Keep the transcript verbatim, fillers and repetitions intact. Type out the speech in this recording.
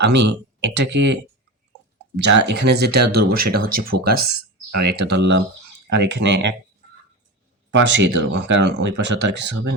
আমি এটাকে যা এখানে যেটা ধরবো সেটা হচ্ছে ফোকাস, আর এটা ধরলাম, আর এখানে এক পাশেই ধরবো, কারণ ওই পাশে তার কিছু হবে।